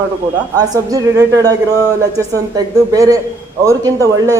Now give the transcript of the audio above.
ಕೂಡ ಆ subject related ಆಗಿರೋ ಲೆಕ್ಚರ್ಸ್ ಅನ್ನು ತೆಗೆದು ಬೇರೆ ಅವ್ರಿಗಿಂತ ಒಳ್ಳೆ.